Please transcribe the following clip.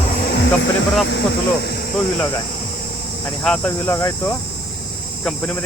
कंपनीपर्यंत आपण पोचलो तो व्लॉग आहे आणि हा आता व्लॉग आहे तो कंपनीमध्ये.